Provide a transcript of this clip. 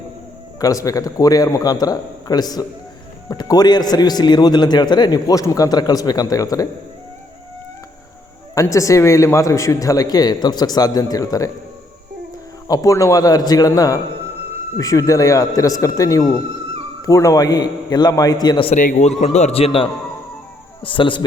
ಕಳಿಸ್ಬೇಕಂತ, courier ಮುಖಾಂತರ ಕಳಿಸು. But courier service ಇಲ್ಲಿ ಇರುವುದಿಲ್ಲ ಅಂತ ಹೇಳ್ತಾರೆ. ನೀವು ಪೋಸ್ಟ್ ಮುಖಾಂತರ ಕಳಿಸ್ಬೇಕಂತ ಹೇಳ್ತಾರೆ. ಅಂಚೆ ಸೇವೆಯಲ್ಲಿ ಮಾತ್ರ ವಿಶ್ವವಿದ್ಯಾಲಯಕ್ಕೆ ತಲುಪ್ಸೋಕ್ಕೆ ಸಾಧ್ಯ ಅಂತ ಹೇಳ್ತಾರೆ. ಅಪೂರ್ಣವಾದ ಅರ್ಜಿಗಳನ್ನು ವಿಶ್ವವಿದ್ಯಾಲಯ ತಿರಸ್ಕರಿಸುತ್ತೆ. ನೀವು ಪೂರ್ಣವಾಗಿ ಎಲ್ಲ ಮಾಹಿತಿಯನ್ನು ಸರಿಯಾಗಿ ಓದಿಕೊಂಡು ಅರ್ಜಿಯನ್ನು ಸಲ್ಲಿಸಬೇಕು.